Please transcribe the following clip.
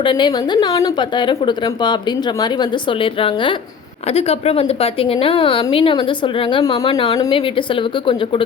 உடனே வந்து நானும் 10,000 கொடுக்குறேன்ப்பா அப்படின்ற மாதிரி வந்து சொல்லிடுறாங்க. அதுக்கப்புறம் வந்து பார்த்தீங்கன்னா மீனா வந்து சொல்கிறாங்க, மாமா நானுமே வீட்டு செலவுக்கு கொஞ்சம்.